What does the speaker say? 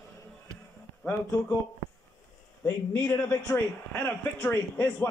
Well, Turku, they needed a victory, and a victory is what